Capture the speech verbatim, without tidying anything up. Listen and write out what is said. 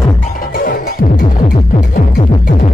(no speech)